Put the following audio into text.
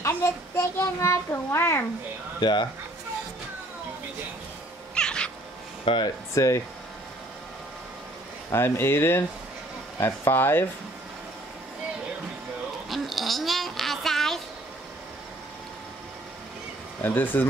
And it's sticking like a worm. Yeah. All right, say, I'm Aiden at 5. I'm Aiden at 5. And this is